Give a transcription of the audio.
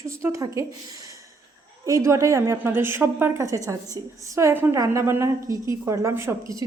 সুস্থ থাকে, এই দোয়াটাই আমি আপনাদের সবার কাছে চাচ্ছি। সো এখন রান্নাবান্না কী কী করলাম সব কিছু।